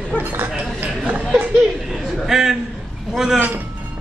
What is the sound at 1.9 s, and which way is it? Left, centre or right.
Speech, centre.